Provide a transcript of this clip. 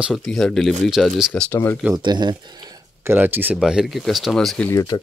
होती है, delivery charges customer के होते हैं। कराची से बाहर के कस्टमर्स के लिए ट्रक।